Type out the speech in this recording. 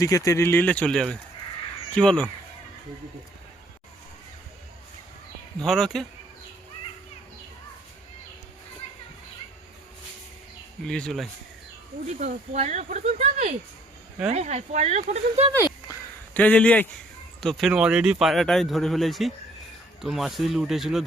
দিকে তেড়ে নিলে চলে যাবে, কি বলো? ধরো কে নিয়ে চলাই। হ্যাঁ ঠিক আছে, লিয়ে আয়। তো ফের অলরেডি পায়রাটাই ধরে ফেলেছি। তো মাসিল উঠেছিল।